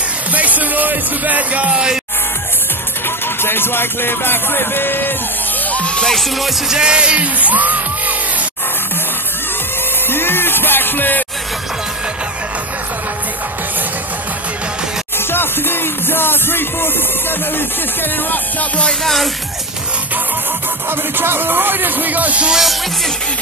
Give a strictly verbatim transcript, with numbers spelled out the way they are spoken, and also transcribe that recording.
Make some noise for Ben, guys. James White clear back flipping. Make some noise for James. Huge backflip. This afternoon's uh, three forty demo is just getting wrapped up right now. Having a chat with the riders, we got some real wind issues.